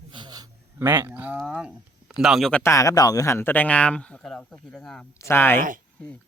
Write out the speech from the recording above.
แม่ น้อง ดอกอยู่กระตากับดอกอยู่หันตัวได้งาม มากระดอกตัวผีละงาม ใช่ พี่